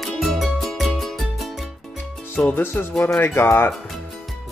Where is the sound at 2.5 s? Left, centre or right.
Left.